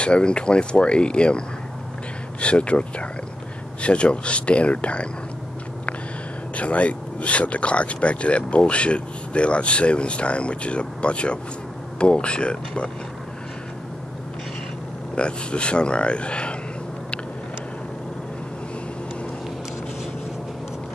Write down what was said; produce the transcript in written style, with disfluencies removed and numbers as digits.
7:24 a.m. Central Time, Central Standard Time. Tonight, we set the clocks back to that bullshit daylight savings time, which is a bunch of bullshit, but that's the sunrise.